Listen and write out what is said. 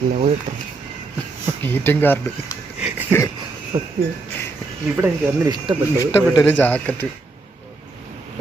Love letter. ATM card. സത്യം. ഇവിടെ എനിക്ക് അന്നിൽ ഇഷ്ടപ്പെട്ടത് ഇഷ്ടപ്പെട്ടൊരു ജാക്കറ്റ്.